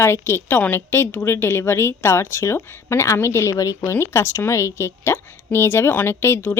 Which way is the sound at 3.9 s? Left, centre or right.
Left.